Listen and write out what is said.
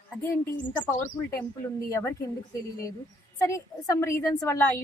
అదేంటి ఇంత powerful temple ఉంది, ఎవరికి ఎందుకు తెలియలేదు? సరే, సమ్ రీజన్స్ వల్ల అయి.